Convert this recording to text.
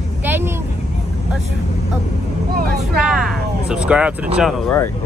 They need a subscribe. Subscribe to the channel, right?